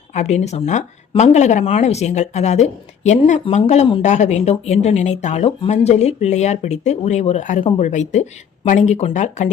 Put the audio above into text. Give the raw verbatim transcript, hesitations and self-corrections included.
அப்படின்னு சொன்னால் மங்களகரமான விஷயங்கள், அதாவது என்ன மங்களம் உண்டாக வேண்டும் என்று நினைத்தாலும் மஞ்சளில் பிள்ளையார் பிடித்து ஒரே ஒரு அருகம்புல் வைத்து வணங்கி கொண்டால் கண்டிப்பாக.